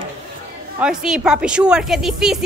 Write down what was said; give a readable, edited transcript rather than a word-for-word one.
Ay, sí, papi Sugar, qué difícil.